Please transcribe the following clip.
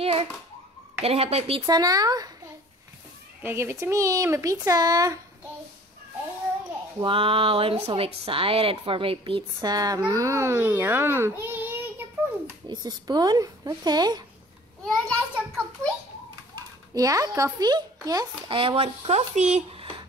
Here. Can I have my pizza now? Okay. Can you give it to me, my pizza? Okay. Wow, I'm so excited for my pizza. Mmm, yum. It's a spoon? Okay. You like some coffee? Yeah, coffee? Yes, I want coffee.